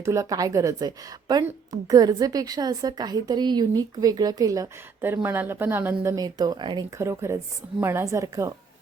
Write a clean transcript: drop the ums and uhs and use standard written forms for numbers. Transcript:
तुला काय गरज आहे? पण गरजेपेक्षा असं काहीतरी युनिक वेगळं केलं तर मनाला पण आनंद मिळतो आणि खरोखरच मनासारखं.